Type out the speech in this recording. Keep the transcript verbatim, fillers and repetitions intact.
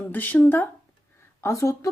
Dışında azotlu.